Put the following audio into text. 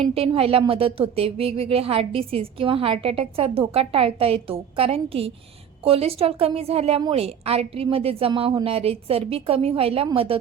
Maintain व्हायला मदत होते. वेगवेगळे हार्ट डिसीज किंवा हार्ट अटॅकचा धोका टाळता येतो, कारण की कोलेस्ट्रॉल कमी झाल्यामुळे आर्टरीमध्ये जमा होणारे चरबी कमी व्हायला मदत.